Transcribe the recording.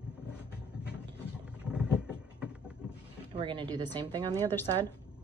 We're gonna do the same thing on the other side.